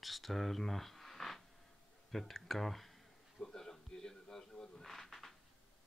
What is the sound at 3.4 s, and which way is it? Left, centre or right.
Music, left.